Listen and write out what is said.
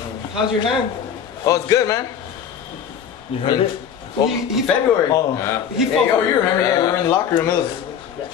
How's your hand? Oh, it's good, man. You heard it? Well, February. Oh. Yeah. Hey, yo, you remember? Yeah, we were in the locker room. It was.